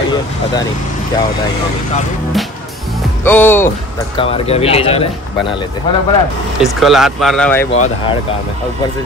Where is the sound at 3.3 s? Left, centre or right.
Centre.